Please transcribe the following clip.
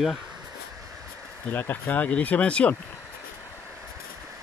De la cascada que le hice mención.